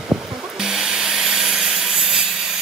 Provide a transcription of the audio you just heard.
(no speech)